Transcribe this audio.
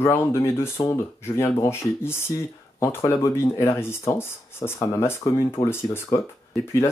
Ground de mes deux sondes, je viens le brancher ici entre la bobine et la résistance. Ça sera ma masse commune pour l'oscilloscope. Et puis la